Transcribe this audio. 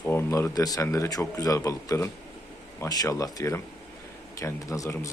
Formları, desenleri çok güzel balıkların. Maşallah diyelim. Kendi nazarımıza.